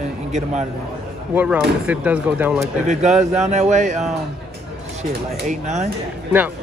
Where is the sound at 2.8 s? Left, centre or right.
Right.